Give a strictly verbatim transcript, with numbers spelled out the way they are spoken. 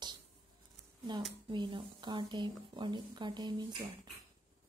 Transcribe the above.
Now we know cot A, what is, cot A means what?